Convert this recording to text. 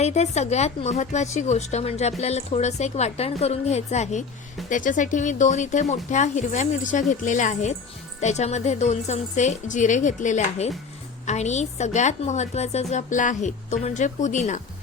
इथे सगळ्यात महत्त्वाची गोष्ट म्हणजे आपल्याला थोडंसं एक वाटण करून घ्यायचं आहे. त्याच्यासाठी मी 2 इथे मोठ्या हिरव्या मिरच्या घेतलेल्या आहेत, त्याच्यामध्ये 2 चमचे जिरे घेतलेले आहेत आणि सगळ्यात महत्त्वाचा जो आपला आहे तो म्हणजे पुदिना.